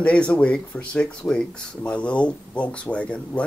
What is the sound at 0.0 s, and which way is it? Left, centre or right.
Speech, centre.